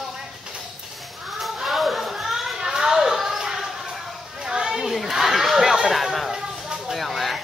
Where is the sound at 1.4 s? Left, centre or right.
Centre.